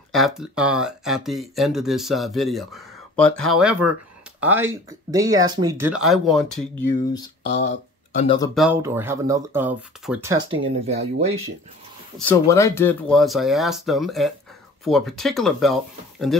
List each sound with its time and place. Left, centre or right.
0.1 s speech: centre
8.5 s speech: centre
12.3 s speech: centre